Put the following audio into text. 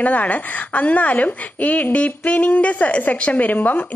ചെയ്യണതാണ്. എന്നാലും ഈ deep ക്ലീനിങ്ങിന്റെ section വരുമ്പം.